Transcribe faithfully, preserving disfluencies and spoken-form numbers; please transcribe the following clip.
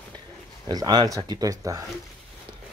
El, ah, el saquito ahí está.